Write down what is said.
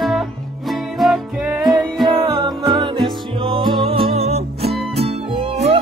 Mira que ya amaneció.